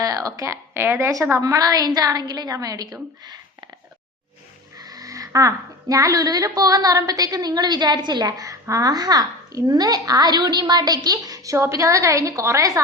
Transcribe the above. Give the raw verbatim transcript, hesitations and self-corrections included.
ഒക്കെ ഏകദേശം നമ്മളെ റേഞ്ചാണെങ്കിൽ ഞാൻ മേടിക്കും. ആ ഞാൻ ലുലുവിൽ പോകാന്ന് പറയുമ്പോഴത്തേക്ക് നിങ്ങൾ വിചാരിച്ചില്ല, ആഹാ ഇന്ന് ആ അരുണിമാട്ടേക്ക് ഷോപ്പിംഗ് ഒക്കെ കഴിഞ്ഞ് കുറേ.